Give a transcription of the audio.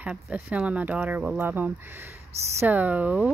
Have a feeling my daughter will love them. So